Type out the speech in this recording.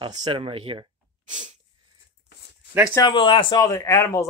I'll set them right here. Next time we'll ask all the animals.